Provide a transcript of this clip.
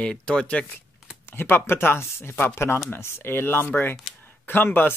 A Torchic, Hippopotas, Hippopotamus, a Lombre, Combust.